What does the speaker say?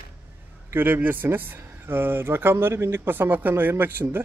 görebilirsiniz. Rakamları binlik basamaklarına ayırmak için de